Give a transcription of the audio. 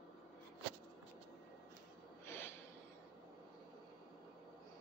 (no speech)